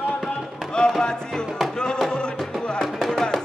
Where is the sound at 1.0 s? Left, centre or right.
Centre.